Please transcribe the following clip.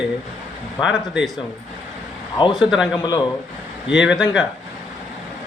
భారతదేశం ఔషధ రంగంలో ఏ విధంగా.